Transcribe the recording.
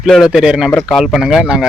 டிஸ்பிளேல தெரியிற நம்பருக்கு கால் பண்ணுங்கள். நாங்கள்.